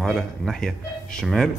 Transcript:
على الناحية الشمال.